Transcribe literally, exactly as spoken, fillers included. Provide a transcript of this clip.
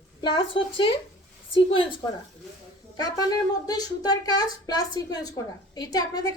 Plus হচ্ছে sequence করা। কাতানের মধ্যে সুতার কাজ প্লাস সিকোয়েন্স করা। এটা আপনাদের।